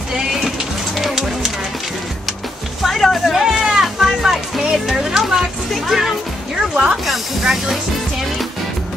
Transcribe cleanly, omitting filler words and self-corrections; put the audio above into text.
Day. Okay, what do we have here? $5. Yeah, $5. Hey, it's better than no bucks. Thank you. You're welcome. Congratulations, Tammy.